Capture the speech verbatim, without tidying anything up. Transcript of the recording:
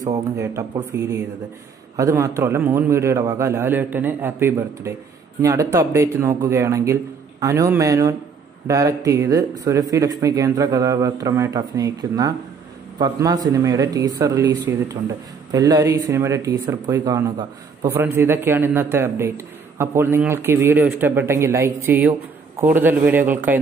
Song കേട്ടപ്പോൾ feel ചെയ്തത്. അതുമാത്രമല്ല, മൂൺ മീഡിയയുടെ വക ലാലേട്ടന് ഹാപ്പി ബർത്ത്ഡേ. ഇനി അടുത്ത അപ്ഡേറ്റ് നോക്കുകയാണെങ്കിൽ അനു മേനോൻ ഡയറക്റ്റ് ചെയ്ത് സുരഭി ലക്ഷ്മി കേന്ദ്ര കഥാപാത്രമായിട്ട് അഭിനയിക്കുന്ന പത്മ സിനിമയുടെ ടീസർ റിലീസ് ചെയ്തിട്ടുണ്ട്. അപ്പോൾ എല്ലാവരും ഈ സിനിമയുടെ ടീസർ പോയി കാണുക. അപ്പോൾ ഫ്രണ്ട്സ്, ഇതൊക്കെയാണ് ഇന്നത്തെ അപ്ഡേറ്റ്. അപ്പോൾ നിങ്ങൾക്ക് ഈ വീഡിയോ ഇഷ്ടപ്പെട്ടെങ്കിൽ ലൈക്ക് ചെയ്യൂ. കൂടുതൽ വീഡിയോകൾക്കായി.